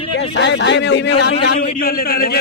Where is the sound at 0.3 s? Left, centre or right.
Left.